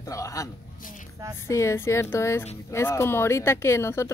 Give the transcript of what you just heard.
Trabajando. Sí, es cierto, es como ahorita que nosotros.